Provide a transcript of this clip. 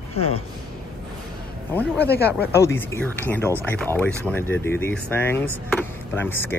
Huh. I wonder why they got rid. Oh, these ear candles. I've always wanted to do these things, but I'm scared.